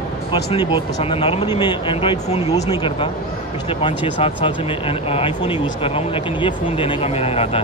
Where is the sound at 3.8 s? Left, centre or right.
Centre.